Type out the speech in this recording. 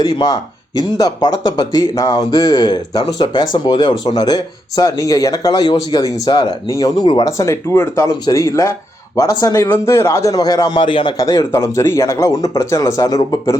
தெரியுமா? இந்த படத்தை பற்றி நான் வந்து தனுஷை பேசும்போதே அவர் சொன்னார், சார் நீங்கள் எனக்கெல்லாம் யோசிக்காதீங்க சார், நீங்கள் வந்து உங்களுக்கு வடசென்னை 2 எடுத்தாலும் சரி, இல்லை வடசென்னையிலேருந்து ராஜன் வகைரா மாதிரியான கதை எடுத்தாலும் சரி, எனக்கெல்லாம் ஒன்றும் பிரச்சனை இல்லை சார்னு ரொம்ப.